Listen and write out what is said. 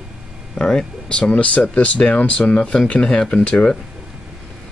Alright, so I'm going to set this down so nothing can happen to it.